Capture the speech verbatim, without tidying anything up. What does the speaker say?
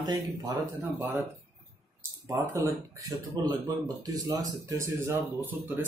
जानते हैं कि भारत है ना, भारत भारत का क्षेत्रफल लगभग बत्तीस लाख सत्तासी हजार दो सौ।